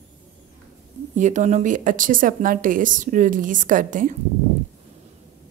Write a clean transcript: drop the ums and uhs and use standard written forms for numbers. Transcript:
ये दोनों भी अच्छे से अपना टेस्ट रिलीज़ कर दें।